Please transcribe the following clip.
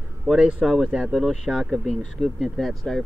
What I saw was that little shock of being scooped into that styrofoam.